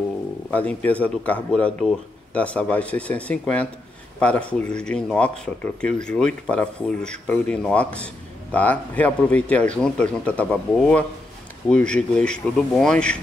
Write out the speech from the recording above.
A limpeza do carburador da Savage 650, parafusos de inox, ó, troquei os 8 parafusos por inox, tá? Reaproveitei a junta estava boa, os giclês tudo bons.